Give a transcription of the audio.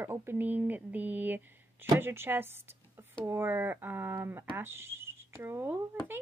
Opening the treasure chest for Astral, I think.